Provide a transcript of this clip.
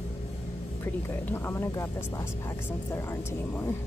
Pretty good. I'm gonna grab this last pack since there aren't anymore.